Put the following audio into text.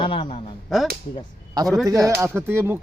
না, না, না, না। হ্যাঁ? ঠিক আছে। আজকে থেকে মুখ।